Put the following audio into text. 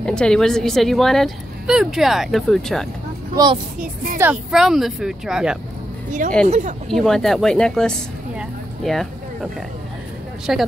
And Teddy, what is it you said you wanted? Food truck. The food truck. Well, stuff from the food truck. Yep. You don't And you want that white necklace? Yeah. Yeah? Okay. Check out